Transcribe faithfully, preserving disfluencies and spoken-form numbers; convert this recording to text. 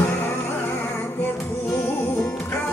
Por tu